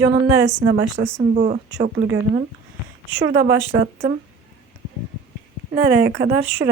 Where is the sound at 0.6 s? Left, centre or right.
Right.